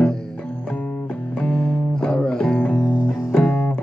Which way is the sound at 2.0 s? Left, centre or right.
Left.